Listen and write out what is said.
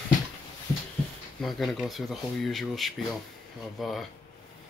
I'm not going to go through the whole usual spiel of